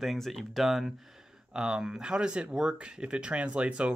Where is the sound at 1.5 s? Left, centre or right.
Centre.